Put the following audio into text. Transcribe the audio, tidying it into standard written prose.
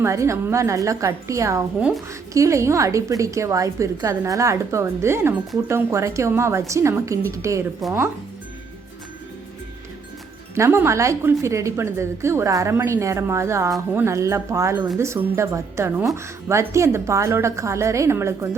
மாதிரி ரொம்ப நல்லா கட்டி ஆகும். கீழேயும் அடிப்பிடிக்க வாய்ப்பு இருக்குது. அதனால அடுப்பை வந்து நம்ம கூட்டம் குறைக்கவுமா வச்சு நம்ம கிண்டிக்கிட்டே இருப்போம். நம்ம மலாய் குல்ஃபி ரெடி பண்ணுறதுக்கு ஒரு அரை மணி நேரமாவது ஆகும். நல்லா பால் வந்து சுண்டை வற்றணும். வற்றி அந்த பாலோட கலரே நம்மளுக்கு வந்து